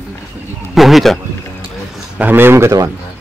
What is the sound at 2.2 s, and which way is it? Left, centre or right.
Speech, right.